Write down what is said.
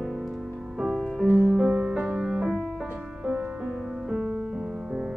(no speech)